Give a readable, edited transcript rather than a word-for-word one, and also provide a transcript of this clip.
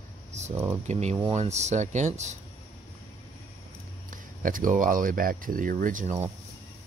So give me 1 second. I have to go all the way back to the original.